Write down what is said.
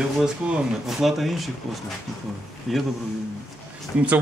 Обов'язковими, оплата інших послуг, типу, є добровільною. Ну, це.